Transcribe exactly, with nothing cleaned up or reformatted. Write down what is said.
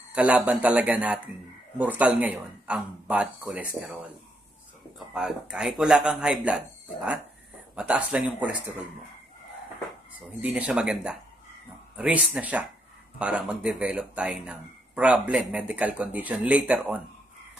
Kalaban talaga natin mortal ngayon ang bad cholesterol. So, kapag kahit wala kang high blood, di ba? Mataas lang yung cholesterol mo. So, hindi na siya maganda. No? Risk na siya para mag-develop tayo ng problem, medical condition later on.